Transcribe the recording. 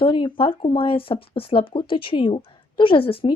Території парку має слабку течію, дуже засмічену.